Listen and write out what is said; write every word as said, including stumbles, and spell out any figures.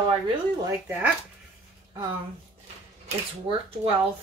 I really like that. Um, it's worked well.